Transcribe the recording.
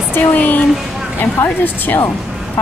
Doing, and probably just chill.